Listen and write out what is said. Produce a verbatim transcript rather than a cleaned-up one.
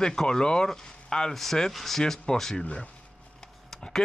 De color al set si es posible. ¿Qué